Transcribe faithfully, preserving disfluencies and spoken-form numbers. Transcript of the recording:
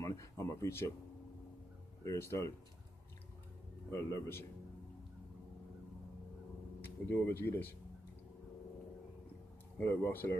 Money, I'm a preacher. Hairstyle. I love it. We do over Jesus. Hello, rock.